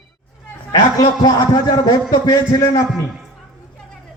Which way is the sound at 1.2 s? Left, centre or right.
Left.